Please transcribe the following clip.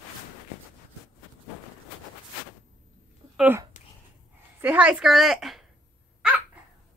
Ugh. Say hi, Scarlett.